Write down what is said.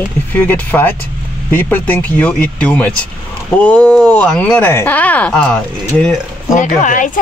If you get fat, people think you eat too much. ഓ, അങ്ങനെ. ആ. Okay.